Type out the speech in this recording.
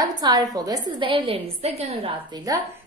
Bir tarif oluyor. Siz de evlerinizde gönül rahatlığıyla